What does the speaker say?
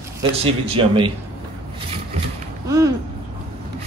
Let's see if it's yummy.